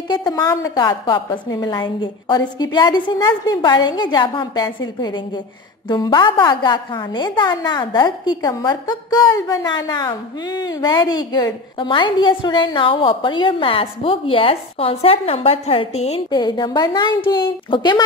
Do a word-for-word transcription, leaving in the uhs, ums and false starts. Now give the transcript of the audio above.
के तमाम नकात को आपस में मिलाएंगे और इसकी प्यारी सी नज़्म भी पढ़ेंगे जब हम पेंसिल फेरेंगे। दुम्बा बागा खाने दाना, दग की कमर को गोल बनाना। हम्म, very good. तो my dear student, now open your maths book. Yes, concept number thirteen, page number nineteen. Okay.